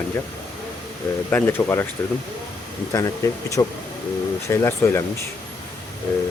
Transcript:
Ancak ben de çok araştırdım. İnternette birçok şeyler söylenmiş.